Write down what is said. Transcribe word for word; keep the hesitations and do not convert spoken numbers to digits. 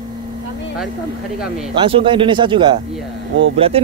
Kamis. Hari Kamis, hari Kamis. Langsung ke Indonesia juga? Iya. Oh, berarti.